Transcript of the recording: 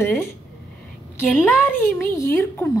எல்லாரையுமே ஈர்க்கும்.